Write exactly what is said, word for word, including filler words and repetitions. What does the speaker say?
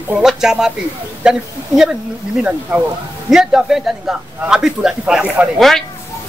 Kɔlɔlɔ caman bɛ yen. Danni ɲɛ bɛ nin min na nin, n'i ye danfɛn da nin kan, a bɛ toli, a tɛ falen. A tɛ falen.